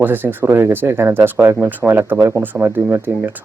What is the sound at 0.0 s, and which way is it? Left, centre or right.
Speech, right.